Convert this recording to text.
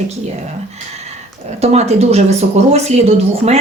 Такі томати дуже високорослі, до 2 метрів.